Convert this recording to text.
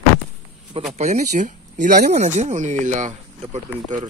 Dapat apa aja nih, Cil? Nilanya mana, Cil? Oh, ini nila. Dapat bentar.